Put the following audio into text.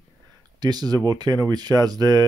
This is a volcano which has the